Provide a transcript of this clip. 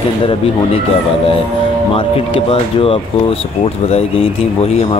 के अंदर अभी होने क्या वाला है। मार्केट के पास जो आपको सपोर्ट्स बताई गई थी वही हम।